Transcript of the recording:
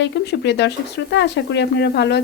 আলাইকুম সুপ্রিয় দর্শক শ্রোতা, আশা করি আপনারা ভালো।